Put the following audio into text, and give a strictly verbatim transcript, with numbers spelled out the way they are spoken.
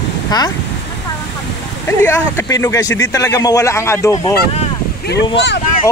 Ha? Hindi ah, Pilipino guys, hindi talaga mawala ang adobo. Di ba mo?